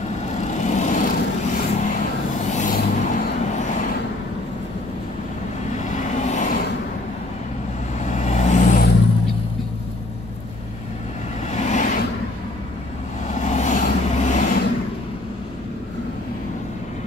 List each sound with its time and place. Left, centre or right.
0.4 s vehicle: left
5.8 s vehicle: left
8.0 s vehicle: left
11.5 s a sound: left
13.3 s vehicle: left